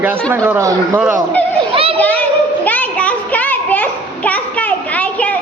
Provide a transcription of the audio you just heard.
ઘાસ ના ખવડાવવાનું, ખવડાવો. ગાય ઘાસ ખાય, ભેંસ ઘાસ ખાય, ગાય.